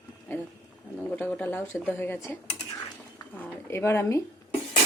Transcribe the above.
একদম গোটা গোটা লাউ সেদ্ধ হয়ে গেছে। আর এবার আমি